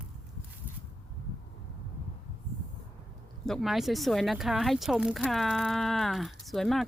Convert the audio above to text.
ดอกไม้สวยๆนะคะ ให้ชมค่ะ สวยมาก